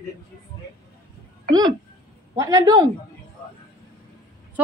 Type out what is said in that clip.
Wa na dong.